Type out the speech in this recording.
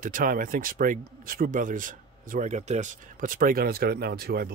At the time, I think Sprue Brothers is where I got this, but Spraygunner's got it now too, I believe.